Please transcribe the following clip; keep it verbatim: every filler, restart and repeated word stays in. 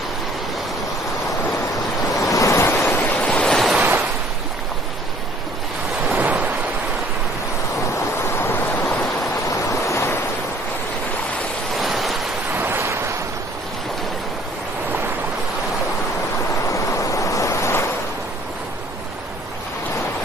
(no speech)